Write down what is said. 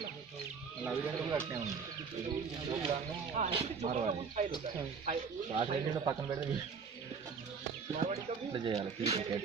మళ్ళీ అవి రెండు కూడా అట్నే ఉంది. ఇది చోప్లాను మార్వాడి. వాటి రెండు పక్కన పెడితే ఇట్లా చేయాలి.